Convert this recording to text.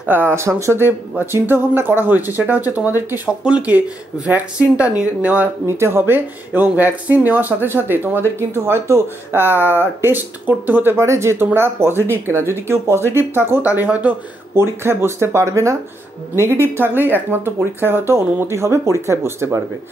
সংসদে চিন্তাভাবনা করা হয়েছে, সেটা হচ্ছে তোমাদেরকে সকলকে ভ্যাকসিনটা নিতে হবে এবং ভ্যাকসিন নেওয়ার সাথে সাথে তোমাদের কিন্তু হয়তো টেস্ট করতে হতে পারে যে তোমরা পজিটিভ কিনা। যদি কেউ পজিটিভ থাকো তাহলে হয়তো পরীক্ষায় বসতে পারবে না, নেগেটিভ থাকলেই একমাত্র পরীক্ষায় হয়তো অনুমতি হবে, পরীক্ষায় বসতে পারবে।